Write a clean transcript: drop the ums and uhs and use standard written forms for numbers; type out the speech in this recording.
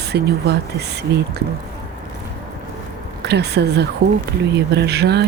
Синювате світло. Краса захоплює, вражає.